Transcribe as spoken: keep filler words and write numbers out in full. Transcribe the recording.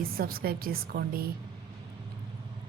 Subscribe చేసుకోండి.